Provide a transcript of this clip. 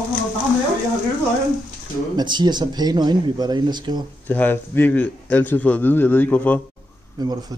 Bare mave, jeg har løbet derhen. Mathias har pæne øjenvipper, der er en, der skriver. Det har jeg virkelig altid fået at vide. Jeg ved ikke hvorfor. Hvem har du fået?